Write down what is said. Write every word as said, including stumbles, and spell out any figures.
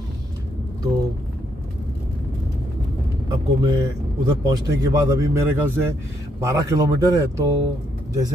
तो आपको मैं उधर पहुंचने के बाद, अभी मेरे ख्याल से बारह किलोमीटर है, तो जैसे।